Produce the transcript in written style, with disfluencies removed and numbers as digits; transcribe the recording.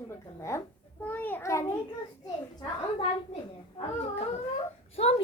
Bakalım. Hayır, anne göster. Ha, ama daha bitmedi. Azıcık kaldı. Son bir.